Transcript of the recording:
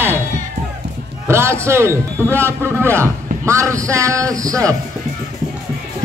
Brasil 22 Marcel Sep.